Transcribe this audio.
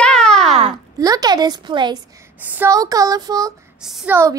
Look at this place. So colorful, so beautiful.